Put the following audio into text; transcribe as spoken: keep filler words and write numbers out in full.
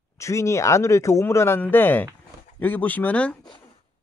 주인이 안으로 이렇게 오므려 놨는데 여기 보시면은.